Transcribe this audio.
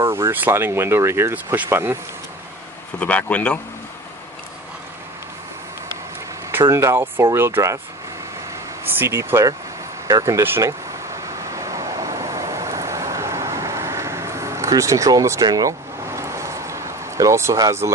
Rear sliding window right here, just push button for the back window. Turn dial four-wheel drive, CD player, air conditioning, cruise control on the steering wheel. It also has